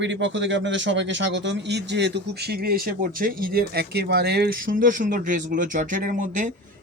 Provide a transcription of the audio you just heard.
BD পক্ষ থেকে আপনাদের সবাইকে স্বাগতম। ঈদ যেহেতু খুব শীঘ্রই এসে পড়ছে, ঈদের একেবারে সুন্দর সুন্দর ড্রেসগুলো জর্জেটের মধ্যে।